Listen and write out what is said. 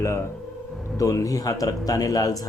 दोन्ही हात रक्ताने लाल झाले.